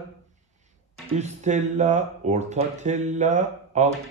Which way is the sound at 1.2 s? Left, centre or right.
Centre.